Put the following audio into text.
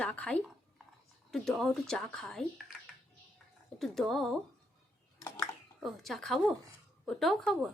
চা খাই, একটু দাও, একটু চা খাই, একটু দাও। ও চা খাবো, ওটাও খাবো।